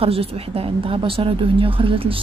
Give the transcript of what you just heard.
خرجت وحده عندها بشره دهنية وخرجت.